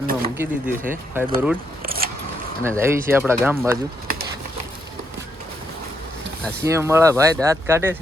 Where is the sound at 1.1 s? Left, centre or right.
Centre.